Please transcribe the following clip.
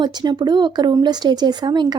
వచ్చినప్పుడు ఒక రూమ్లో స్టే చేసాం. ఇంకా.